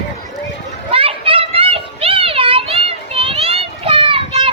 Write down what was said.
Başlamış bir ölüm derin kavgası.